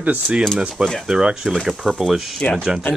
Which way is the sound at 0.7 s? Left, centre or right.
Centre.